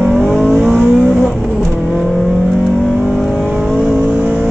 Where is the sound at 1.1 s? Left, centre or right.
Centre.